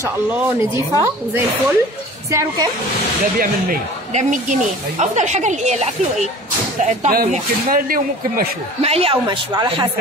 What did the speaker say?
شاء الله نظيفة وزي الفل. سعره كام؟ ده بيعمل 100. ده ب 100 جنيه. أفضل حاجة لاكله إيه؟ الطهي. ده ممكن مقلي وممكن مشوي. مقلي أو مشوي على حسب.